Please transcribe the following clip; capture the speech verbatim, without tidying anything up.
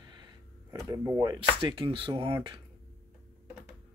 I don't know why it's taking so hard.